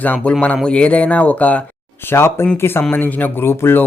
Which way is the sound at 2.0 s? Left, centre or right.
Left.